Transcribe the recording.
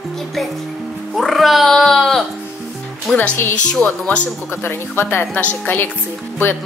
И Бэтмен. Ура! Мы нашли еще одну машинку, которой не хватает в нашей коллекции.